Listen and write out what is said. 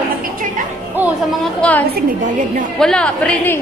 Picture na? Oh, sa mga kuan. Basig may bayad na. Wala, pre ni.